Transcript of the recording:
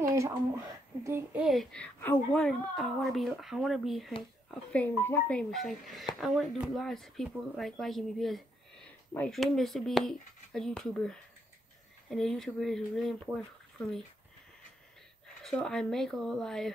The thing is, I wanna be like famous, not famous. Like I want to do lots of people like liking me because my dream is to be a YouTuber, and a YouTuber is really important for me. So I may go live.